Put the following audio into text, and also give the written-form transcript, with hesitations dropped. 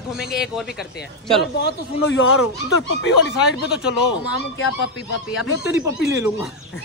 घूमेंगे, एक और भी करते हैं। चलो। यार, बात तो सुनो यार, उधर पप्पी वाली साइड पे तो चलो। ओ मामू क्या पप्पी पप्पी, अभी मैं तेरी पप्पी ले लूंगा।